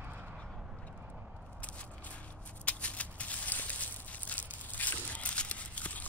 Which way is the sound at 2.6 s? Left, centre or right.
Left.